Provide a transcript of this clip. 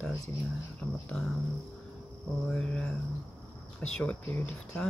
Does in a Ramadan or a short period of time.